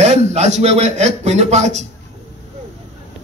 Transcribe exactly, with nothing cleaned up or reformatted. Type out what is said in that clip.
Ẹ là sí wẹ́wẹ́, ẹ pín ní páàtì.